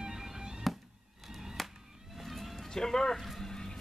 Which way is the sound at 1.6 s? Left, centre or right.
Centre.